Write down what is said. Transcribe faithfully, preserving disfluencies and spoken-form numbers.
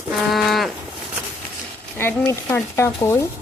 Admit কার্ডটা কই?